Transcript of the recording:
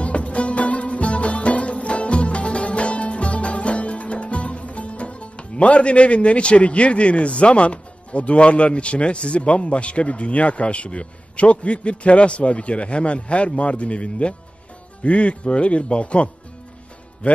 Mardin evinden içeri girdiğiniz zaman o duvarların içine sizi bambaşka bir dünya karşılıyor. Çok büyük bir teras var bir kere. Hemen her Mardin evinde büyük böyle bir balkon. Ve